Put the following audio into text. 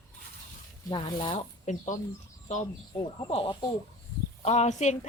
นานแล้วเป็นต้นส้มปลูกเขาบอกว่าปลูก เซียง